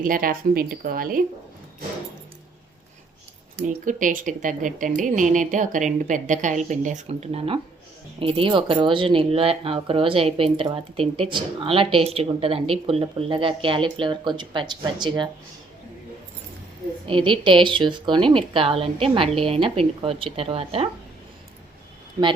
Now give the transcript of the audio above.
ఇలా రసం పిండుకోవాలి. మీకు టేస్ట్కి తగ్గట్టండి. నేనైతే ఒక 2 పెద్ద కాయలు పిండేసుకుంటున్నాను. ఇది ఒకరోజు నిల్వ, ఒకరోజు అయిపోయిన తర్వాత తింటే చాలా టేస్టీగా ఉంటుందండి. పుల్ల పుల్లగా, క్యాలీఫ్లవర్ కొంచెం పచ్చి పచ్చిగా. ఇది టేస్ట్ చూసుకొని మీరు కావాలంటే మళ్ళీ అయినా పిండుకోవచ్చు తర్వాత. మరి.